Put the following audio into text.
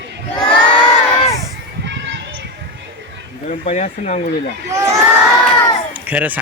गरम पाणी असतं ना आंघोळीला? खरं.